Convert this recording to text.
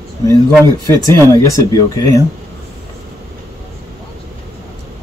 I mean, as long as it fits in, I guess it'd be okay, huh?